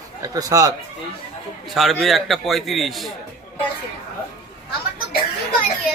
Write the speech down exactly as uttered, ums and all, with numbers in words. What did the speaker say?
একটা সাত ছাড়বে একটা পঁয়ত্রিশ। আমার তো ঘুমই।